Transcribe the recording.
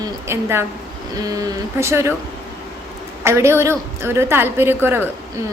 എന്താ പക്ഷെ ഒരു എവിടെ ഒരു താല്പര്യക്കുറവ്.